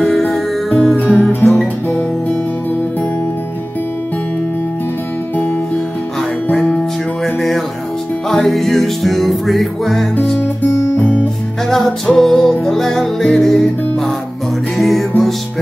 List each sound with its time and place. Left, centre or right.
0.0 s music: centre
6.5 s music: centre
10.4 s guitar: left
11.7 s music: centre